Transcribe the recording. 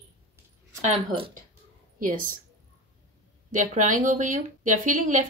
I am hurt. Yes. They are crying over you. They are feeling left.